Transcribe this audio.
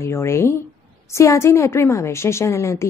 လေတော့တယ်။ဆရာကြီးနဲ့တွေ့မှပဲရှင်းရှင်းလင်းလင်းသိ